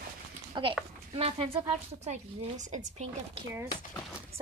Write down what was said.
Okay, my pencil pouch looks like this. It's pink of Cures.